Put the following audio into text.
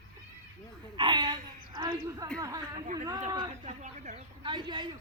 આવી ગયું.